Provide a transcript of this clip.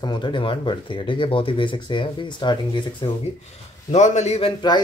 कम होता है, डिमांड बढ़ती है, ठीक है। बहुत ही बेसिक से है, अभी स्टार्टिंग बेसिक से होगी। Normally when price